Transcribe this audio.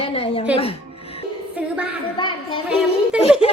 ເຮັດ ซื้อบ้าน ซื้อบ้านแถมผี